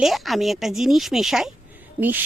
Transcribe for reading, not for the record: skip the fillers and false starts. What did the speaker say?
আমি একটা জিনিস মেশাই।